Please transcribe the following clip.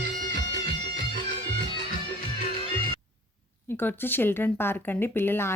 ఇక్కడ వచ్చి children park అండి. పిల్లలు.